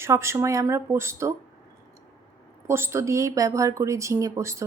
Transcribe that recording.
সব সময় আমরা পোস্ত দিয়েই ব্যবহার করি ঝিঙে পোস্ত।